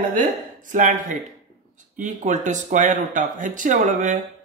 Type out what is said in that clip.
என்னது? Slant height equal to square root of h எவ்வளவு?